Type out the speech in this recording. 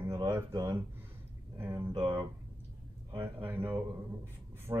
That I've done, and I know friends.